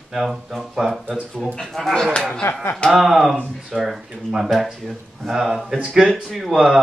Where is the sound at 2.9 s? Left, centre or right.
Centre.